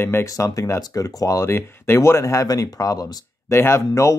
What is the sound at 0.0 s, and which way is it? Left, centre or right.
Speech, left.